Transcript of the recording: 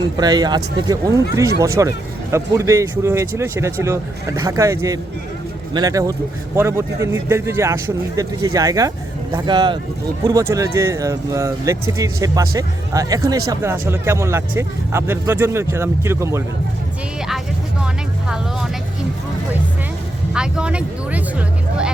প্রায় আজ থেকে 29 বছর পূর্বে শুরু হয়েছিল। সেটা ছিল ঢাকায় যে মেলাটা হতো। পরবর্তীতে নির্ধারিত যে আসন, নির্ধারিত যে জায়গা, ঢাকা পূর্বাচলের যে লেক সিটির সে পাশে। এখন এসে আপনার আসলে কেমন লাগছে? আপনার প্রজন্মের আপনি কীরকম বলবেন? যে আগে থেকে অনেক ভালো, অনেক ইমপ্রুভ হয়েছে। আগে অনেক দূরে ছিল, কিন্তু।